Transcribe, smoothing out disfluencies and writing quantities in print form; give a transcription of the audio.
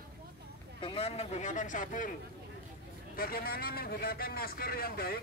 Dengan menggunakan sabun. Bagaimana menggunakan masker yang baik?